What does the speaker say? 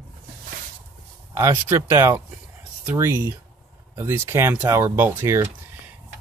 I stripped out 3 of these cam tower bolts here.